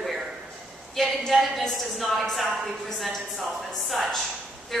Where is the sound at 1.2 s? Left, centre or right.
Centre.